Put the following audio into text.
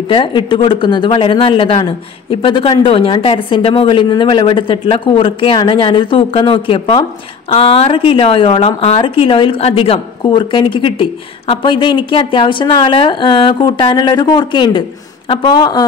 ഇട്ട് കൊടുക്കുന്നത് വളരെ നല്ലതാണ്. ഇപ്പോൾ ഇത് കണ്ടോ, ഞാൻ ടെറസിന്റെ മുകളിൽ നിന്ന് വിളവെടുത്തിട്ടുള്ള കൂർക്കയാണ്. ഞാനിത് തൂക്കം നോക്കിയപ്പോൾ 6 കിലോയോളം, 6 കിലോയിൽ അധികം കൂർക്ക എനിക്ക് കിട്ടി. അപ്പോൾ ഇത് എനിക്ക് അത്യാവശ്യം നാളെ കൂട്ടാനുള്ളൊരു കൂർക്കയുണ്ട്. അപ്പോൾ